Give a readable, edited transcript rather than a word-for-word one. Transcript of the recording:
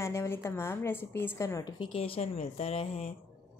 आने वाली तमाम रेसिपीज़ का नोटिफिकेशन मिलता रहे।